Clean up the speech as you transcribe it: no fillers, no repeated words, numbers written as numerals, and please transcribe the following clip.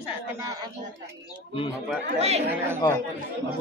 Oh.